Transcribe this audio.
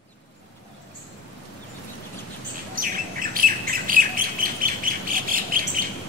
(no speech)